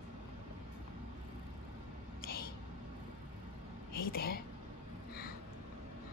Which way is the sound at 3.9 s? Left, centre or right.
Left.